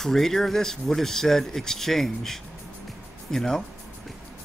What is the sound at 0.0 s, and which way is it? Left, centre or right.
Speech, centre.